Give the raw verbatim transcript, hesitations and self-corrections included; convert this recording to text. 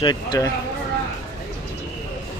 চারটায়।